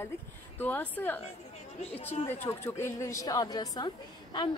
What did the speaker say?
Geldik. Doğası için de çok çok elverişli Adrasan. Hem